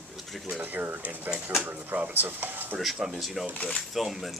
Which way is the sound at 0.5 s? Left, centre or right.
Right.